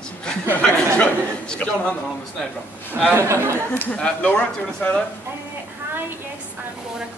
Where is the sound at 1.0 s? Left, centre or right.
Left.